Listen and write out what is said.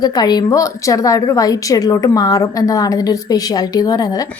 കഴിയുമ്പോൾ ചെറുതായിട്ടൊരു വൈറ്റ് ഷെയ്ഡിലോട്ട് മാറും എന്നതാണ് ഇതിന്റെ ഒരു സ്പെഷ്യാലിറ്റി എന്ന് പറയുന്നത്.